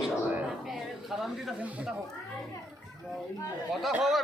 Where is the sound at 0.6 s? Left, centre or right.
Centre.